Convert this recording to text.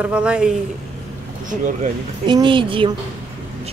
Порвала и не едим.